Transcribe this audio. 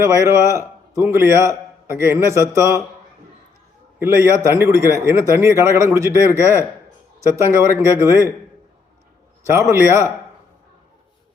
வைரவா, தூங்கலையா? அங்கே என்ன சத்தம்? இல்லையா, தண்ணி குடிக்கிறேன். என்ன தண்ணியை கடை கடன் குடிச்சிட்டே இருக்க, சத்தம் அங்கே வரைக்கும் கேட்குது. சாப்பிடலையா?